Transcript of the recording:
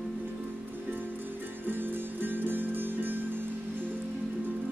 (no speech)